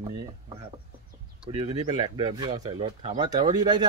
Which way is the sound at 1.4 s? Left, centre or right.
Centre.